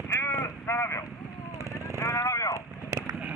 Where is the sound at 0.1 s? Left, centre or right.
Left.